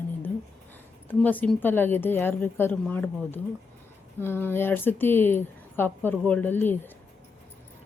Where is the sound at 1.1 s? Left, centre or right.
Centre.